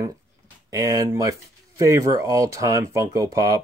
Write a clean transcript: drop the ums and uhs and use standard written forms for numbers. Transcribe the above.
And my favorite all-time Funko Pop.